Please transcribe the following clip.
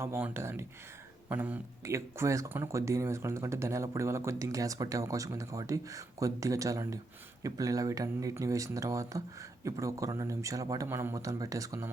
బాగుంటుందండి. మనం ఎక్కువ వేసుకోకుండా కొద్దిగానే వేసుకోవాలి, ఎందుకంటే ధనియాల పొడి వల్ల కొద్దిగా గ్యాస్ పట్టే అవకాశం ఉంది కాబట్టి కొద్దిగా చాలండి. ఇప్పుడు ఇలా వీటన్నిటిని వేసిన తర్వాత ఇప్పుడు ఒక 2 నిమిషాల పాటు మనం మూతను పెట్టేసుకుందాం.